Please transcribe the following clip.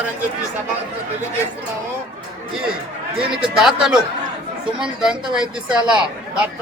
అని చెప్పి సభాముఖంగా తెలియజేస్తున్నాము. దీనికి దాతలు సుమన్ దంత వైద్యశాల డాక్టర్.